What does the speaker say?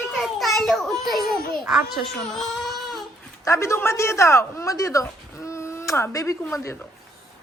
তাহলে উঠে যাবে। আচ্ছা শোনো, তাবিদ, উম্মা দিয়ে দাও, উম্মা দিয়ে দাও, বেবি কুম্মা দিয়ে দাও।